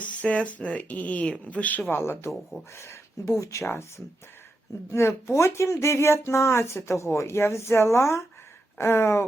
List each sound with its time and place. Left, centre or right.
0.0 s speech: left
1.9 s speech: left
3.7 s speech: left